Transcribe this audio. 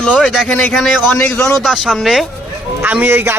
এই দেখেন এখানে অনেক জনতার সামনে আমি এই।